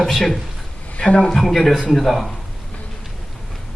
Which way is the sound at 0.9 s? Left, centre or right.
Left.